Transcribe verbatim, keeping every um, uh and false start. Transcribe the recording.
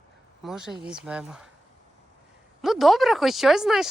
Може, і візьмемо. Ну, добре, хоч щось знайшли.